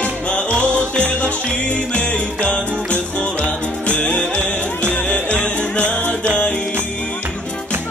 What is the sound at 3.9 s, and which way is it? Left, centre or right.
Music, left.